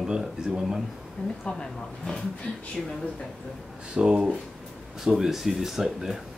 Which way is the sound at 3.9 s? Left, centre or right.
Centre.